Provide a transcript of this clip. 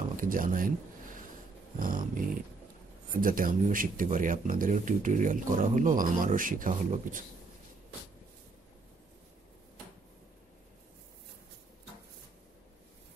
আমাকে জানায়েন, আমি যাতে আমিও শিখতে পারি। আপনাদেরও টিউটোরিয়াল করা হলো, আমারও শেখা হলো কিছু।